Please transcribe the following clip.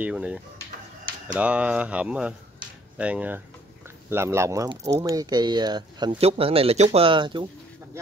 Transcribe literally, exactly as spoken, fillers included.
Chiêu này. Hồi đó hổm đang làm lòng á, uống mấy cây thanh trúc, cái này là trúc á chú.